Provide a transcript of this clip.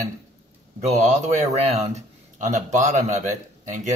And go all the way around on the bottom of it and get